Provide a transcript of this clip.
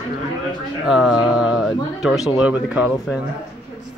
Dorsal lobe of the caudal fin.